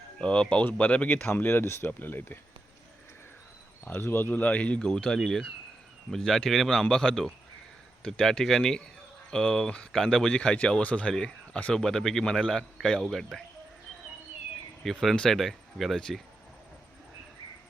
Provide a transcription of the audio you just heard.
पाऊस बऱ्यापैकी थांबलेला दिसतोय आपल्याला इथे. आजूबाजूला ही जी गवतं आलेली आहेत, म्हणजे ज्या ठिकाणी आपण आंबा खातो तर त्या ठिकाणी कांदा भजी खायची अवस्था झाली आहे असं बऱ्यापैकी म्हणायला काही अवघड नाही. ही फ्रंट साईड आहे घराची.